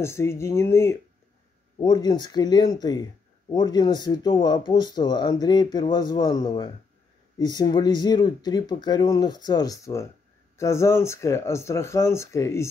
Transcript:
Соединены орденской лентой ордена святого апостола Андрея Первозванного и символизируют три покоренных царства – Казанское, Астраханское и